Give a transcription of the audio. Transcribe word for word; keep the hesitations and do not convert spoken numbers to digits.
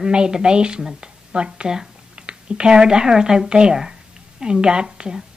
Made the basement, but uh, he carried the hearth out there and got uh,